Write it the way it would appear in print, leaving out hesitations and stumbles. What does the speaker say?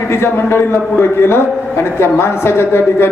सिटीच्या मंडळींना पुढे केलं आणि त्या माणसाच्या त्या ठिकाणी.